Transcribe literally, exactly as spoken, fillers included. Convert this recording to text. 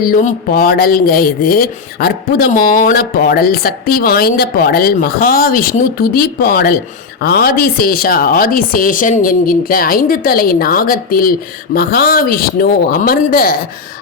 பாடல்ங்க இது. அற்புதமான பாடல், சக்தி வாய்ந்த பாடல், மகாவிஷ்ணு துதி பாடல். ஆதிசேஷா, ஆதிசேஷன் என்கின்ற ஐந்து தலை நாகத்தில் மகாவிஷ்ணு அமர்ந்த.